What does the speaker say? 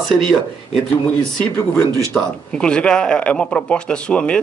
Parceria entre o município e o governo do estado. Inclusive, é uma proposta sua mesmo?